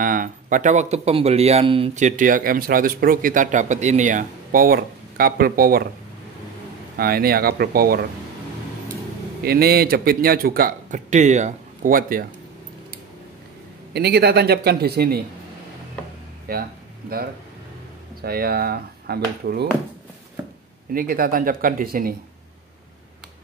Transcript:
Nah, pada waktu pembelian JDX M100 Pro kita dapat ini ya, power, kabel power. Nah, ini ya kabel power. Ini jepitnya juga gede ya, kuat ya. Ini kita tancapkan di sini. Ya, bentar. Saya ambil dulu. Ini kita tancapkan di sini.